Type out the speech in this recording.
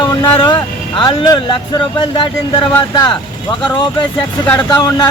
ఉన్నారు. వాళ్ళు 1,00,000 రూపాయలు దాటిన తర్వాత 1 రూపాయి సెక్స్ కడతా ఉన్నారు.